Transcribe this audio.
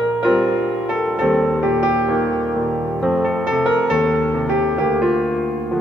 (no speech)